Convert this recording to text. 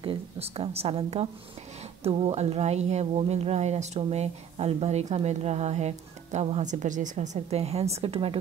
उसका सालन का, तो वो अलराई है वो मिल रहा है नेस्टो में, अलबारी का मिल रहा है, तो आप वहाँ से परचेज़ कर सकते हैं। हैंस का टोमेटो।